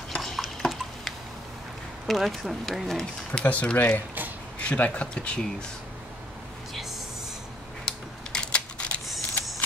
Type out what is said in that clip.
Oh, excellent. Very nice. Professor Ray, should I cut the cheese? Yes.